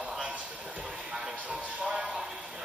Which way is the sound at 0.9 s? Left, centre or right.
Centre.